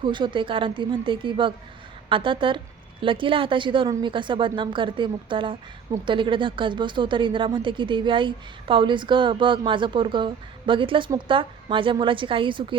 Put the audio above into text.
खुश होते, कारण ती म्हणते की बघ आता तर लकीला हाताशी धरून मी कसं बदनाम करते मुक्ताला. मुक्ताला इकडे धक्काच बसतो. तर इंद्रा म्हणते की देवी आई पावलीस ग, बघ माझं पोरगं बघितलंस मुक्ता, माझ्या मुलाची काही चुकी.